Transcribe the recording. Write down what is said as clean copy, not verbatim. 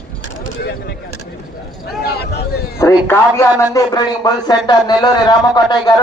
Shri Kavya Nandi breeding bull centre Nellore Ramakotaiah గారు.